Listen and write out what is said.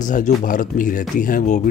है जो भारत में ही रहती हैं, वो भी।